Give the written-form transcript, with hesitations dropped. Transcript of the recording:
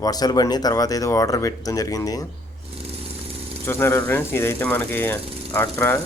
వర్షాలు పడినాయి, తర్వాత అయితే వాటర్ పెట్టడం జరిగింది. చూస్తున్నారు ఫ్రెండ్స్, ఇదైతే మనకి ఆక్ట్రా.